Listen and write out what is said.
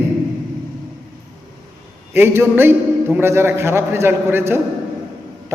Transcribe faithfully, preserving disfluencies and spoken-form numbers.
এই জন্যই তোমরা যারা খারাপ রেজাল্ট করেছো।